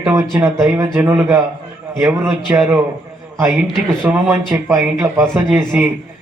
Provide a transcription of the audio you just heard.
వచ్చిన దైవజనులుగా ఎవరు వచ్చారో ఆ ఇంటికి శుభమని చెప్పి ఆ ఇంట్లో బస చేసి.